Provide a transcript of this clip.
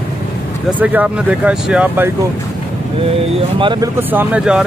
जैसे कि आपने देखा है शिहाब भाई को, ये हमारे बिल्कुल सामने जा रहे।